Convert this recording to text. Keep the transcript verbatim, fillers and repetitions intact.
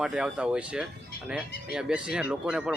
માટે આવતા હોય છે અને અહીંયા બેસીને લોકોને પણ.